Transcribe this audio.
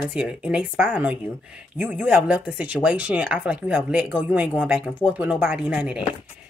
Here, and they spying on you. You have left the situation. I feel like you have let go. You ain't going back and forth with nobody, none of that.